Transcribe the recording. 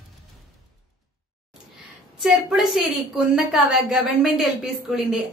Cherpulassery Kunnakkavu government LP സ്കൂളിന്റെ